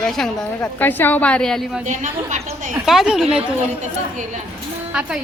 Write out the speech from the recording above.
शेंगदाणे खाते. कशावर बारी आली माझी. का जेवली नाही तू? आता.